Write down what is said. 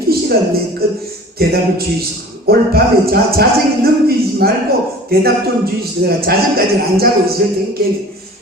시간 내에 대답을 주이소. 올 밤에 자정이 넘기지 말고 대답 좀 주이소. 내가 자정까지는 안 자고 있을 테니까.